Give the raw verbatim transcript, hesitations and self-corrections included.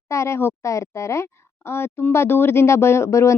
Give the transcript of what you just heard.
ಹೋಗ್ತಾ ಇರ್ತಾರೆ. ತುಂಬ ದೂರದಿಂದ ಬರುವಂಥ.